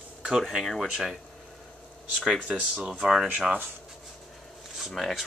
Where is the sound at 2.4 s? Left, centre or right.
Centre.